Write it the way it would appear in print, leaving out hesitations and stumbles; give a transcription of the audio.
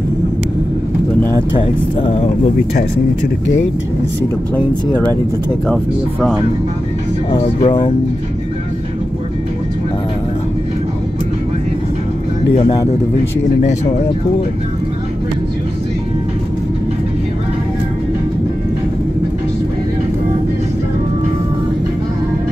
So now we'll be taxiing into the gate and see the planes here ready to take off here from Rome Leonardo da Vinci International Airport.